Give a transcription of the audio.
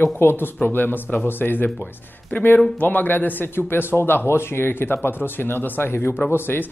Eu conto os problemas para vocês depois. Primeiro, vamos agradecer aqui o pessoal da Hostinger que está patrocinando essa review para vocês.